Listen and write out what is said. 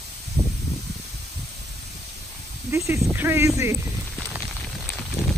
This is crazy.